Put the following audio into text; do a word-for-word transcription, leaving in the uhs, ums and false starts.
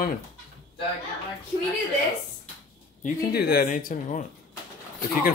Dad, get my Can we do this? You can do that anytime you want. If you can.